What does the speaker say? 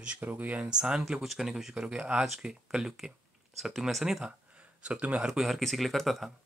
कोशिश करोगे या इंसान के लिए कुछ करने की कोशिश करोगे आज के कलयुग के, सतयुग में ऐसा नहीं था। सतयुग में हर कोई हर किसी के लिए करता था।